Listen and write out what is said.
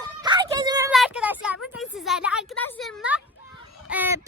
Herkese merhaba arkadaşlar. Bugün sizlerle arkadaşlarımla.